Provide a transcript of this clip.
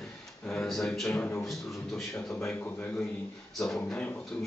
Zaliczają aniołów stróżów do świata bajkowego i zapominają o tym,